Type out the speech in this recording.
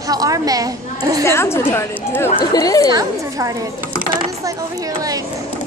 How are me? It sounds retarded too. It is. Sounds retarded. So I'm just like over here like.